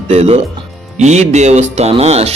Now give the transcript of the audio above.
ಇದು. ಈ ದೇವಸ್ಥಾನ.